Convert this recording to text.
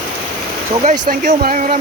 So guys, thank you. Maraming maraming.